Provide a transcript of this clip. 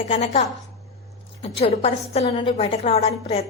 కనుక చెడు పరిస్థితుల నుండి బయటకు రావడానికి ప్రయత్నం.